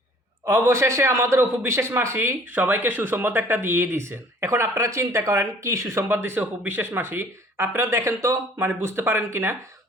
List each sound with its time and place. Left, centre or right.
0.4 s speech: right
2.6 s speech: right
7.9 s speech: right